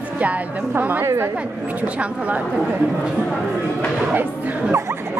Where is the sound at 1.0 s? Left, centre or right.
Right.